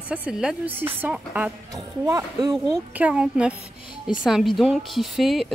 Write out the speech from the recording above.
Ça, c'est de l'adoucissant à 3,49 €. Et c'est un bidon qui fait